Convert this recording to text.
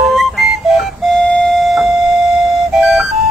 Está.